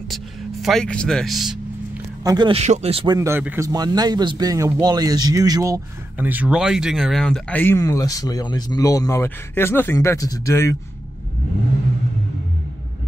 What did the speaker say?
Faked this. I'm going to shut this window because my neighbour's being a wally as usual and is riding around aimlessly on his lawnmower. He has nothing better to do.